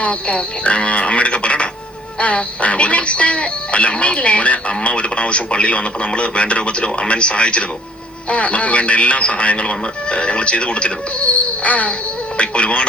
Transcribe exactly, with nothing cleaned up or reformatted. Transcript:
Okay okay. ആ, അമ്മയുടെ പറടാ. ആ. പിന്നെ ആ, ഒരു- ഉസ്താദ് അല്ല അമ്മ, ഇല്ലേ? മോനെ, അമ്മ ഒരു പ്രാവശ്യം പള്ളിയിൽ വന്നപ്പോ നമ്മള് വേണ്ട രൂപത്തിൽ അമ്മേനെ സഹായിച്ചിരുന്നു. ആ. നമുക്ക് വേണ്ട എല്ലാ സഹായങ്ങളും അന്ന് ഞങ്ങൾ ചെയ്തു കൊടുത്തിരുന്നു. ആ. അപ്പൊ ഇപ്പൊ ഒരുപാട്.